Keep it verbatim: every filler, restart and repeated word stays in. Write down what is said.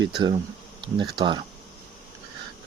Під нектар.